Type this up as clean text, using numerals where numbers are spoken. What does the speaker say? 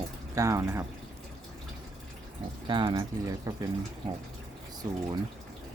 69 นะครับ 69 นะที่เหลือก็เป็น 60